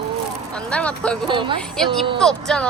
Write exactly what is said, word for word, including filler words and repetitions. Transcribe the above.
안 닮았다고. 닮았어. 입, 입도 없잖아.